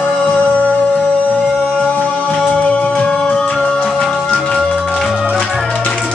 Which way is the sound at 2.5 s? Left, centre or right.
Left.